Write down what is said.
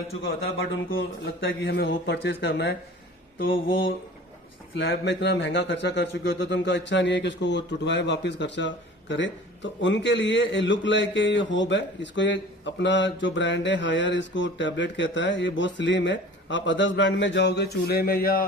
चुका होता है, बट उनको लगता है कि हमें होब परचेज करना है, तो वो स्लैब में इतना महंगा खर्चा कर चुके होते हैं, तो उनका इच्छा नहीं है कि उसको वो टुटवाए, वापस खर्चा करे। तो उनके लिए ये लुक लाइक ये होब है। इसको ये अपना जो ब्रांड है हायर, इसको टैबलेट कहता है। ये बहुत स्लिम है। आप अदर्स ब्रांड में जाओगे चूल्हे में या